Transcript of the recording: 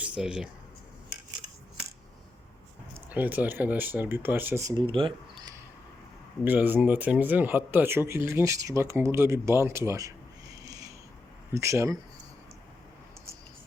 Göstereceğim. Evet arkadaşlar, bir parçası burada. Birazını da temizledim. Hatta çok ilginçtir. Bakın, burada bir bant var. 3M.